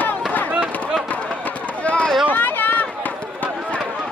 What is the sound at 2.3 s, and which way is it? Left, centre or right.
Run, left.